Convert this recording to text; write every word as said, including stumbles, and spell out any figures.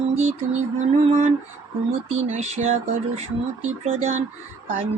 তুমি হনুমান, কুমতি নাশিয়া করো সুমতি প্রদান।।